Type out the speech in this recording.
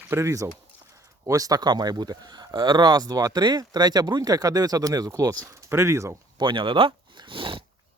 Прирізав. Ось така має бути. Раз, два, три. Третя брунька, яка дивиться донизу. Клоц. Прирізав. Поняли, да?